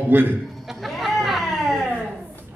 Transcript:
With it. Yes.